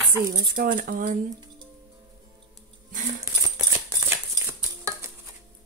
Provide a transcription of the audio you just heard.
See what's going on.